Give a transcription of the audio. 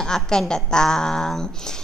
Akan datang.